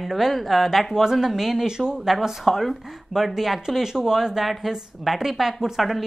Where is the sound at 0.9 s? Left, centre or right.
Centre.